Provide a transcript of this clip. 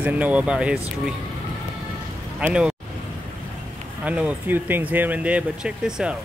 Doesn't know about history. I know a few things here and there, but check this out.